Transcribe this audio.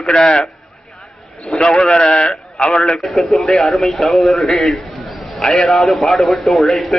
சகோதரர் அவர்களுக்கு அருமை சகோதரர்கள் அயராது பாடுபட்டு உழைத்து.